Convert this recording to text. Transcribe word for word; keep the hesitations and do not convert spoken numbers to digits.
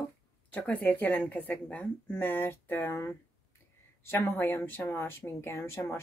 Csak azért jelentkezek be, mert sem a hajam, sem a sminkem, sem a